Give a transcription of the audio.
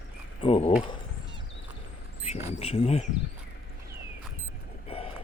O, przełączymy.